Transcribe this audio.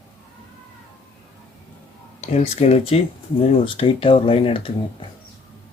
L scale வச்சு இந்தமாதிரி ஒரு ஸ்ட்ரைட்டாக ஒரு லைன் எடுத்துங்க.